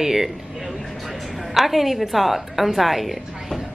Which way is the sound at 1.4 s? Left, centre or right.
Centre.